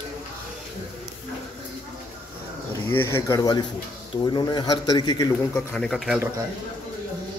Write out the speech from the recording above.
और ये है गढ़वाली फूड। तो इन्होंने हर तरीके के लोगों का खाने का ख्याल रखा है।